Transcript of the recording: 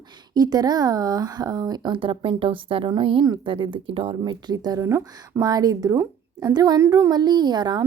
ಈ ಥರ ಒಂಥರ ಪೆಂಟ್ ಹೌಸ್ ಥರನೋ ಏನು ಅಂತಾರೆ ಇದಕ್ಕೆ, ಡಾರ್ಮೆಟ್ರಿ ಥರನೋ ಮಾಡಿದರು. ಅಂದರೆ ಒಂದು ರೂಮಲ್ಲಿ ಆರಾಮ.